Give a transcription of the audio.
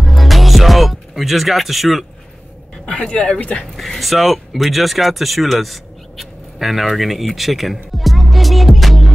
So we just got to Shula. I do that every time. So we just got to Shula's, and now we're gonna eat chicken.